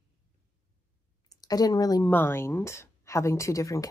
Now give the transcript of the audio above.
I didn't really mind having two different